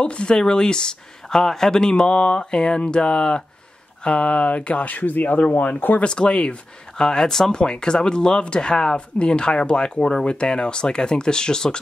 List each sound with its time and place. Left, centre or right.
0.0 s speech: left
6.0 s speech: left
7.0 s speech: centre
7.5 s speech: left